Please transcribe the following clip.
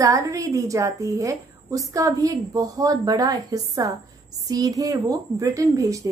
Salary दी जाती है उसका भी एक बहुत बड़ा हिस्सा सीधे वो ब्रिटेन भेज।